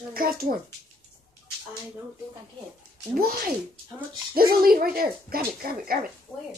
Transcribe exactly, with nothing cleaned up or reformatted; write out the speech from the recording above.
Craft one. I don't think I can. Why? How much? There's a lead right there. Grab it, grab it, grab it. Where?